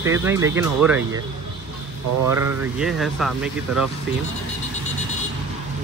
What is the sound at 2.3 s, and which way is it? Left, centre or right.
Speech, centre.